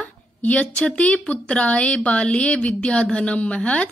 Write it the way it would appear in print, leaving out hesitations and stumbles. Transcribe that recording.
यच्छति पुत्राय बाल्ये विद्याधनम महत्।